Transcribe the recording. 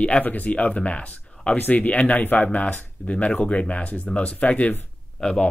The efficacy of the mask. Obviously, the N95 mask, the medical grade mask, is the most effective of all.